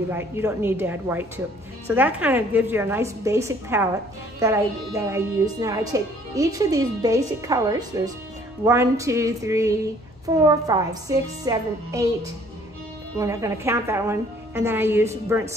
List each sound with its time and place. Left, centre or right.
0.1 s a woman's voice: centre
13.2 s a woman's voice: centre